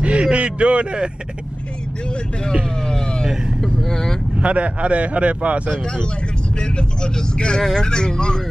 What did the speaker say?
He doing that. He doing that. Man. How that 5.7 feel? I gotta let him spin the scratch.